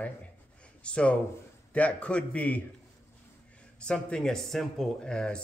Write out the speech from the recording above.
Right? So that could be something as simple as